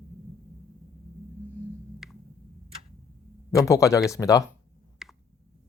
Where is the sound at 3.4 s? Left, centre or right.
Centre.